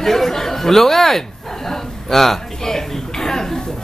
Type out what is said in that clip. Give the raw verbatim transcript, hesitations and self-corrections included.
Belum kan? Ha.